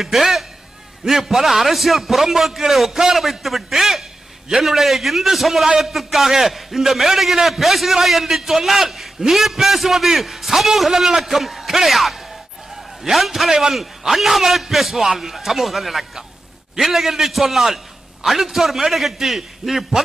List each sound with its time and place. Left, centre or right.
0.0 s a man's voice: centre